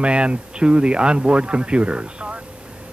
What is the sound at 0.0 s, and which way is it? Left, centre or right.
Speech, right.